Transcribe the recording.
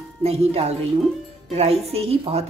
नहीं डाल रही हूँ, राई से ही बहुत।